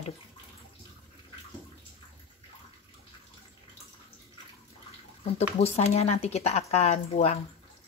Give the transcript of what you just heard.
Untuk busanya nanti kita akan buang.